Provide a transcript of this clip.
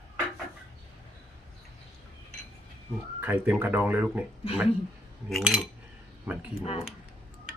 นี่ไข่เต็มกระดองเลยลูกนี่เห็นไหม นี่ มันขี้หนู